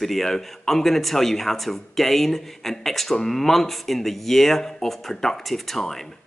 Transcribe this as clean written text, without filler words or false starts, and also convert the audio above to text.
Video, I'm going to tell you how to gain an extra month in the year of productive time.